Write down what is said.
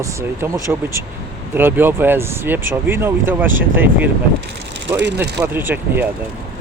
I to muszą być drobiowe z wieprzowiną i to właśnie tej firmy, bo innych patryczek nie jadę.